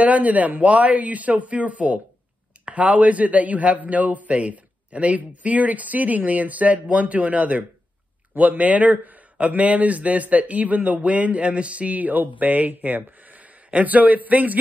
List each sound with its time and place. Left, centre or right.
0.0 s a man's voice: right